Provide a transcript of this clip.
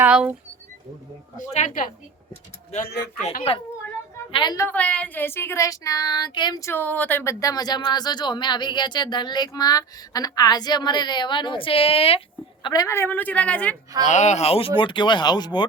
આવ. સ્ટાર્ટ કર. Hello friend, જય શ્રી કૃષ્ણ. કેમ છો તમે બધા? મજામાં હશો? જો, અમે આવી ગયા છે દલ લેકમાં અને આજે અમારે રહેવાનું છે. આપણે એમાં રહેવાનું ચિરાગ આજે? હા, હાઉસ બોટ કહેવાય, હાઉસ બોટ.